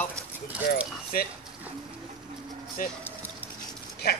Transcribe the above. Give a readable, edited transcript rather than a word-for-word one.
Good girl. Sit. Sit. Cat.